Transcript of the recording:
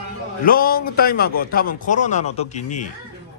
Long time ago、多分コロナの時に。